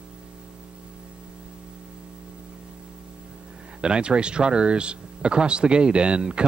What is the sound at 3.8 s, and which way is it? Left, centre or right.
Speech, right.